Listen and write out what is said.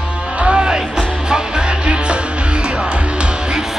I command you to kneel.